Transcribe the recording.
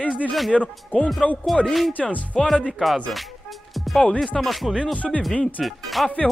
De janeiro contra o Corinthians, fora de casa. Paulista Masculino Sub-20. A